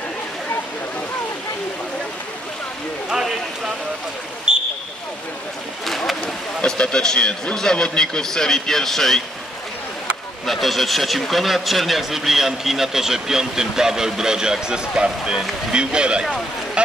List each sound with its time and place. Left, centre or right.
3.1 s a sound: centre
4.5 s vehicle: centre
5.9 s a sound: centre
6.6 s speech: centre
10.4 s a man's voice: centre
16.8 s goose: right